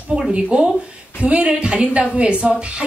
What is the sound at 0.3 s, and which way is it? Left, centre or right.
A woman's voice, centre.